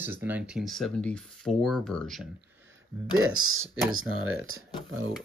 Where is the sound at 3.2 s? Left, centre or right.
Right.